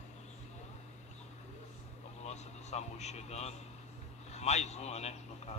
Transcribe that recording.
Ambulância do SAMU chegando. Mais uma, né, no caso.